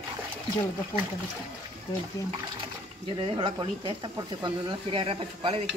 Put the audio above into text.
Yo los dos puntos les quito todo el tiempo. Yo le dejo la colita esta porque cuando uno la quiere agarrar para chuparle, ve que